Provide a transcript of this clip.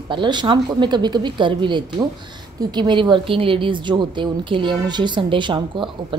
Parlour शाम को मैं कभी कभी कर भी लेती हूँ, क्योंकि मेरी वर्किंग लेडीज़ जो होते हैं उनके लिए मुझे संडे शाम को ओपन।